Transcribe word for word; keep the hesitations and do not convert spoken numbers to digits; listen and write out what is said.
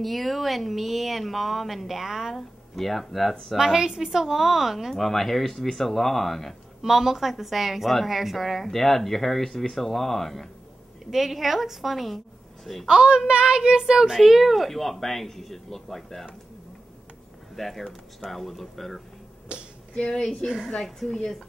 You and me and Mom and Dad. Yeah, that's. Uh, My hair used to be so long. Well, my hair used to be so long. Mom looks like the same, except What? her hair shorter. Dad, your hair used to be so long. Dad, your hair looks funny. See. Oh, Mag, you're so cute. Bang. If you want bangs, you should look like that. That hairstyle would look better. Jerry, she's like two years.